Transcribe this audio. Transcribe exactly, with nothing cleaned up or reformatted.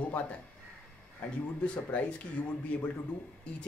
हो पाता है? And you would be surprised कि you would be able to do each.